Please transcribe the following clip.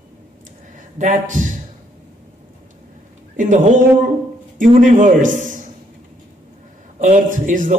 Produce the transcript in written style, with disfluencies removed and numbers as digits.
That in the whole universe, Earth is the